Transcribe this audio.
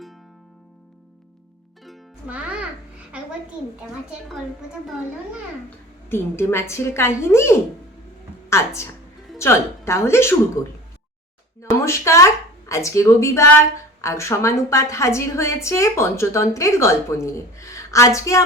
মা, একবার তিনটে মাছের গল্পটা বলো না। তিনটে মাছের কাহিনী? আচ্ছা চলো তাহলে শুরু করি। নমস্কার, আজকে রবিবার আর সমানুপাত হাজির হয়েছে পঞ্চতন্ত্রের গল্প নিয়ে। আজকে।